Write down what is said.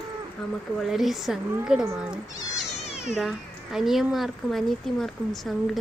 അമ്മക്ക് വളരെ സങ്കടമാണ്. എന്താ അനിയന്മാർക്കും അനിയത്തിമാർക്കും സങ്കടം.